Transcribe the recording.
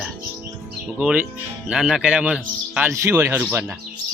હું કહું વળી ના ના કર્યા મને હાલશી વળી હરુપાના.